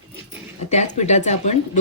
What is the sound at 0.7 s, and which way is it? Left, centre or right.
Speech, left.